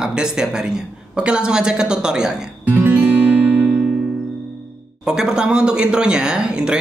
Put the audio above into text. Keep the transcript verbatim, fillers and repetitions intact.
Update setiap harinya. Oke, langsung aja ke tutorialnya. Oke, pertama untuk intronya. Intronya.